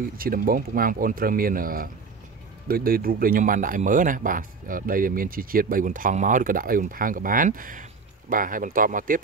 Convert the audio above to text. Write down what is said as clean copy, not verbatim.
ជាដំបូងពុកម៉ែបងប្អូនត្រូវមានដូចរូបដូចខ្ញុំបានដាក់ឲ្យមើលណាបាទដីដែលមានជីជាតិ3 4ថង់មកឬក៏ដាក់3 4ផើងក៏បានបាទហើយបន្ទាប់មកទៀត។